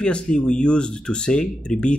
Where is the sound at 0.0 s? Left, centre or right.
Centre.